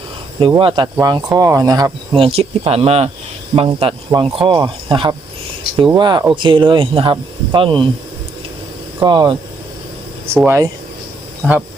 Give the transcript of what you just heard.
หรือว่าตัดวางข้อนะครับ เหมือนคลิปที่ผ่านมาบางตัดวางข้อนะครับ ถือว่าโอเคเลยนะครับ ต้น ก็ สวย นะครับ